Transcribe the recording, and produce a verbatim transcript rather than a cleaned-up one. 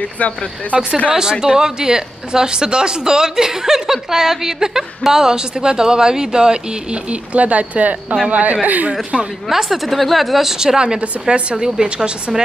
Zaprate. Ako ste došli do ovdje, zašto ste došli do ovdje, do kraja videa? Hvala vam što ste gledali ovaj video i, i, i gledajte. Nemojte me gledat, molim vas. Nastavite da me gledate zato što će Ramija da se preseli u Beč, kao što sam rekla.